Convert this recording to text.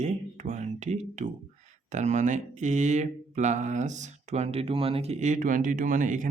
A22। তার মানে এ প্লাস 22 মানে কি? A22 মানে এখানে।